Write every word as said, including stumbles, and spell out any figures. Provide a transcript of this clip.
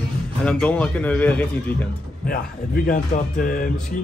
En dan donderdag kunnen we weer richting het weekend. Ja, het weekend dat uh, misschien.